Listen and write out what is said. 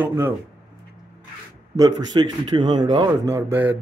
Don't know. But for $6,200, not a bad